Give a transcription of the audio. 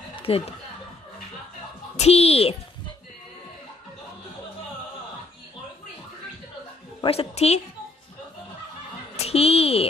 Good. Teeth. Where's the teeth? Teeth.